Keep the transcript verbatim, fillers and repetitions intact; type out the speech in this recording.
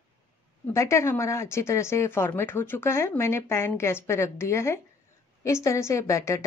Batter हमारा अच्छी तरह से फॉर्मेट हो चुका है। मैंने पैन गैस पर रख दिया है। इस तरह से बैटर।